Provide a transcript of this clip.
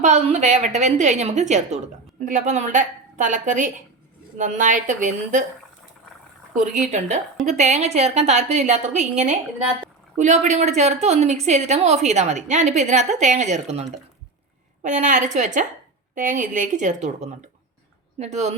അപ്പോൾ അതൊന്ന് വേവട്ടെ. വെന്ത് കഴിഞ്ഞ് നമുക്ക് ചേർത്ത് കൊടുക്കാം. ഉണ്ടല്ലോ. അപ്പോൾ നമ്മുടെ തലക്കറി നന്നായിട്ട് വെന്ത് കുറുകിയിട്ടുണ്ട്. നിങ്ങൾക്ക് തേങ്ങ ചേർക്കാൻ താല്പര്യമില്ലാത്തവർക്ക് ഇങ്ങനെ ഇതിനകത്ത് ഉലുവപ്പൊടിയും കൂടെ ചേർത്ത് ഒന്ന് മിക്സ് ചെയ്തിട്ട് അങ്ങ് ഓഫ് ചെയ്താൽ മതി. ഞാനിപ്പോൾ ഇതിനകത്ത് തേങ്ങ ചേർക്കുന്നുണ്ട്. അപ്പോൾ ഞാൻ അരച്ച് വെച്ച തേങ്ങ ഇതിലേക്ക് ചേർത്ത് കൊടുക്കുന്നുണ്ട്. എന്നിട്ട് ഇതൊന്ന്